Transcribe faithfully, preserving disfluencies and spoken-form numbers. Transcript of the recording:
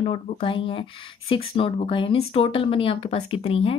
Notebook I हैं, six notebook I है, means total money आपके पास कितनी है?